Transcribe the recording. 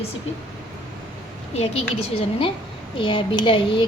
Recipe. এয়া কি কি দিছোঁ জানেনে? এয়া বিলাহী।